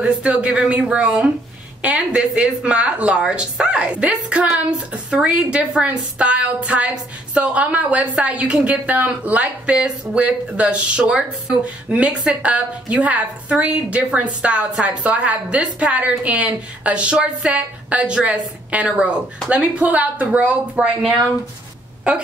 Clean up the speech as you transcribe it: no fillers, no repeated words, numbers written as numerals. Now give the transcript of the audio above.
It's still giving me room. And this is my large size. This comes three different style types. So on my website, you can get them like this with the shorts. You mix it up, you have three different style types. So I have this pattern in a short set, a dress, and a robe. Let me pull out the robe right now.